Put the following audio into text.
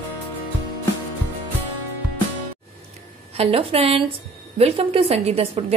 Hello friends, welcome to Sangeetha's Food.